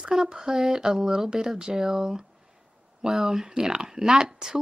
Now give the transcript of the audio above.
Just gonna put a little bit of gel. Well, you know, not too